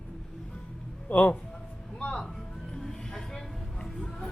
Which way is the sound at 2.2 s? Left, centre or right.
Centre.